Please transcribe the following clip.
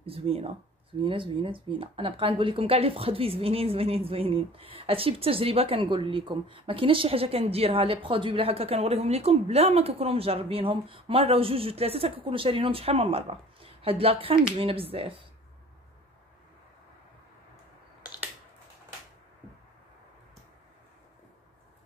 زوينة زوينة زوينة زوينة. أنا بقى نقول لكم كاع les produits زوينين زوينين زوينين. هادشي بالتجربة كنقول لكم، ما كايناش شي حاجة كنديرها les produits ولا هكا كنوريهم لكم بلا ما كنكونوا مجربينهم مرة وجوج وثلاثة، حتى كنكونوا شارينهم شحال من مرة. هاد la crème زوينة بزاف.